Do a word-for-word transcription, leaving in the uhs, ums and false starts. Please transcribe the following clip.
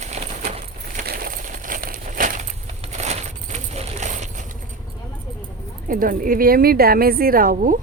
ఇదండి, ఇవి ఏమీ డ్యామేజీ రావు.